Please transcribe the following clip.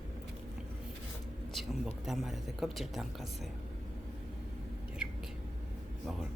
지금 먹다 말아서 껍질도 안 깠어요. 이렇게 먹을.